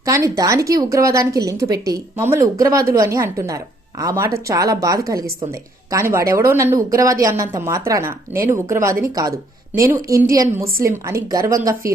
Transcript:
కానీ దానికి ఉగ్రవాదానికి లింక్ పెట్టి మమ్మల్ని ఉగ్రవాదులు అని అంటున్నారు. ఆ మాట చాలా బాధ కలిగిస్తుంది. కానీ వాడెవడో నన్ను ఉగ్రవాది అన్నంత మాత్రాన నేను ఉగ్రవాదిని కాదు. నేను ఇండియన్ ముస్లిం అని గర్వంగా ఫీల్.